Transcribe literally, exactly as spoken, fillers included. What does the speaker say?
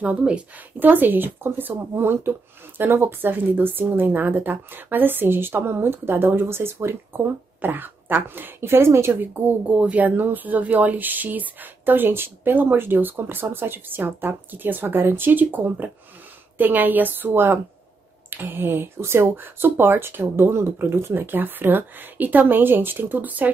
Final do mês. Então, assim, gente, compensou muito. Eu não vou precisar vender docinho nem nada, tá? Mas assim, gente, toma muito cuidado onde vocês forem comprar, tá? Infelizmente, eu vi Google, eu vi anúncios, eu vi O L X. Então, gente, pelo amor de Deus, compra só no site oficial, tá? Que tem a sua garantia de compra, tem aí a sua... É, o seu suporte, que é o dono do produto, né? Que é a Fran. E também, gente, tem tudo certinho.